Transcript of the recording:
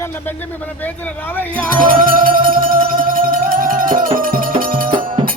బండి మిమ్మల్ని పేదల రావయ్యా.